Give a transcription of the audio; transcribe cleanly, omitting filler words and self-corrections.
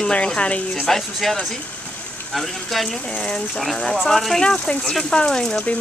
Learn how to use it. And that's all for now. Thanks for following. There'll be